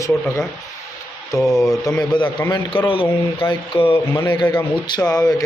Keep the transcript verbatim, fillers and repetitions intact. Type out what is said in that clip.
સો ટકા. તો તમે બધા કમેન્ટ કરો તો હું કાંઈક, મને કાંઈક આમ ઉત્સાહ આવે કે.